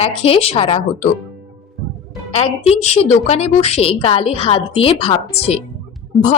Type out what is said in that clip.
খেয়ে সারা হতো। একদিন সে দোকানে বসে গালে হাত দিয়ে ভাবছে।